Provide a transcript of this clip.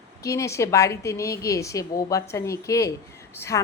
কিনে সে বাড়িতে নিয়ে গিয়ে সে বউ বাচ্চা নিয়ে খেয়ে।